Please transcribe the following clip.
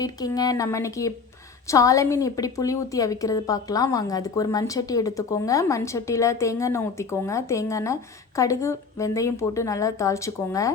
இருக்கீங்க? நம்ம இன்னைக்கு சால மீன் எப்படி புளி ஊற்றி அவிக்கிறது பார்க்கலாம் வாங்க. அதுக்கு ஒரு மண்சட்டி எடுத்துக்கோங்க. மண்சட்டியில் தேங்காய் எண்ணெய் ஊற்றிக்கோங்க. தேங்காய் எண்ணெய், கடுகு, வெந்தயம் போட்டு நல்லா தாளிச்சுக்கோங்க.